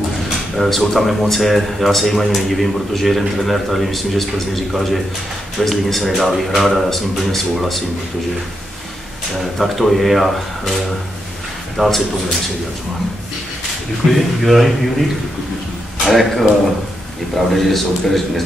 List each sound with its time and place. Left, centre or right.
0.6 s speech: centre
9.6 s speech: centre
11.7 s a man's voice: centre
14.0 s speech: centre
14.4 s speech: centre
16.1 s speech: centre
17.5 s speech: centre